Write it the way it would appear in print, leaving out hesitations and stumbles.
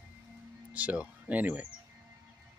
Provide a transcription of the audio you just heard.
So anyway.